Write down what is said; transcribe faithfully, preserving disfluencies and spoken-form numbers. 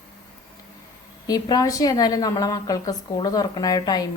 ഈ പ്രാവശ്യം ഏതായാലും നമ്മളെ മക്കൾക്ക് സ്കൂൾ തുറക്കണ ടൈം.